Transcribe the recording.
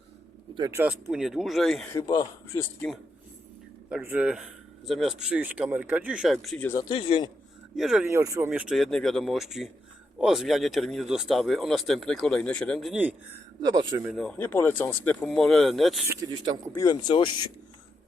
Tutaj czas płynie dłużej chyba wszystkim. Także zamiast przyjść kamerka dzisiaj, przyjdzie za tydzień. Jeżeli nie otrzymam jeszcze jednej wiadomości o zmianie terminu dostawy o następne kolejne 7 dni. Zobaczymy. No. Nie polecam sklepu Morele.net. Kiedyś tam kupiłem coś.